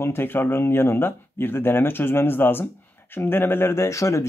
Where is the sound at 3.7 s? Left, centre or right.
Left.